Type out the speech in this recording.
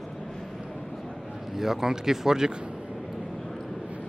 Як вам такий фордик?